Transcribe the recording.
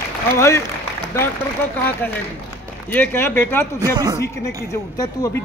अब भाई डॉक्टर को कहा कहेगी, ये कहे बेटा तुझे अभी सीखने की जरूरत है, तू अभी।